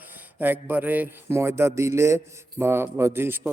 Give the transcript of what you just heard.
একবারে ময়দা দিলে বা জিনিসপত্র।